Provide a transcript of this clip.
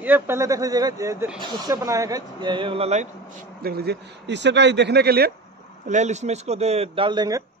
ये पहले देख लीजिएगा, ये इससे बनाया गया ये वाला लाइट देख लीजिए। इससे गाइस देखने के लिए पहले इसमें इसको डाल देंगे।